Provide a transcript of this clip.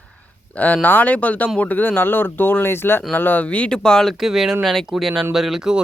நாலே பல் தான் போட்டுக்குது. நல்ல ஒரு தோல் நைஸில் நல்ல வீட்டு பாலுக்கு வேணும்னு நினைக்கக்கூடிய நண்பர்களுக்கு.